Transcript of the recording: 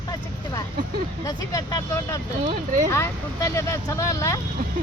ಸಿಗ್ತೀವ ನಸೀಬ್ ಎಂತ ದೊಡ್ಡದ್ದು. ಹ್ಞೂನ್ರಿ. ಕುಂತಲ್ಲಿ ಅದ ಚಲೋ ಅಲ್ಲ.